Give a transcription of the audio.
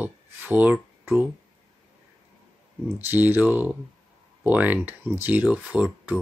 42 0.042।